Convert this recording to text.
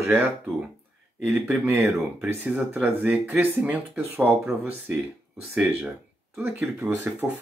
Projeto, ele primeiro precisa trazer crescimento pessoal para você, ou seja, tudo aquilo que você for